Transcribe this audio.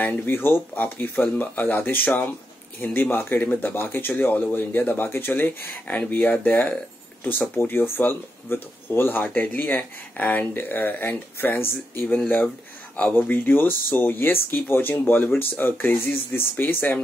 And we hope आपकी film Radhe Shyam Hindi market में दबा के चले, all over India दबा के चले, and we are there to support your film with wholeheartedly, and fans even loved our videos. So yes, keep watching Bollywood's Crazies this space. And